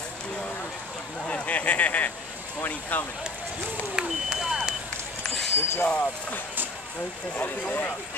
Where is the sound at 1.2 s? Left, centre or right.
Left.